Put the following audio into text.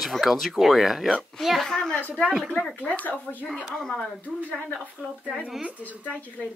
Is een vakantiekooi, hè? Ja. Ja. We gaan zo dadelijk lekker kletsen over wat jullie allemaal aan het doen zijn de afgelopen tijd. Want het is een tijdje geleden.